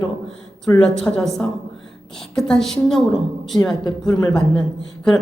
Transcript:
둘러쳐져서 깨끗한 심령으로 주님 앞에 부름을 받는 그런.